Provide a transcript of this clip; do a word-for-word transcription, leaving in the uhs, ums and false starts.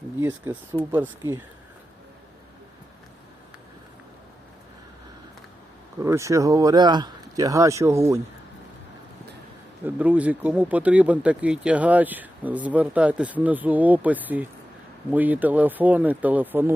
Диски суперські. Коротше говоря, тягач огонь. Друзі, кому потрібен такий тягач, звертайтесь внизу в описі. Мої телефони, телефонуйте.